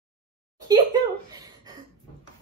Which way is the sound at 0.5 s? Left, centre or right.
Centre.